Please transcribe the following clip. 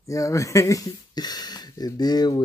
You know what I mean? And then